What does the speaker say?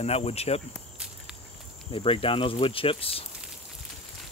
In that wood chip, they break down those wood chips.